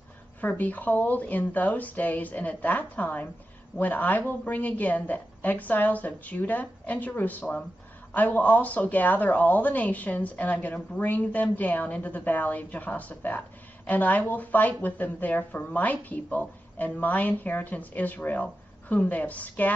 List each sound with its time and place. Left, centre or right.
0.4 s speech: left